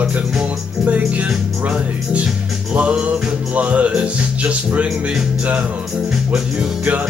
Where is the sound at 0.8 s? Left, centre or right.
Right.